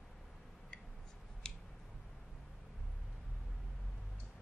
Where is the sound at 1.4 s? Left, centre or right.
Centre.